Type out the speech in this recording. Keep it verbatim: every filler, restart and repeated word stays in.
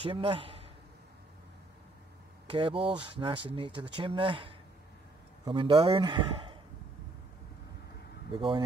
Chimney. Cables nice and neat to the chimney. Coming down. We're going.